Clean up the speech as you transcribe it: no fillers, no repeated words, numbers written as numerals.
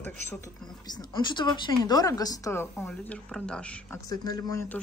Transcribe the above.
Так, что тут написано? Он что-то вообще недорого стоил. О, лидер продаж. А, кстати, на лимоне тоже.